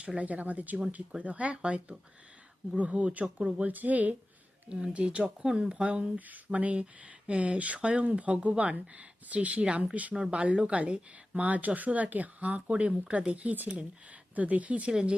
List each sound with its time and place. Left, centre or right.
0.0 s speech: right
4.7 s speech: centre
10.2 s speech: centre
10.4 s speech: right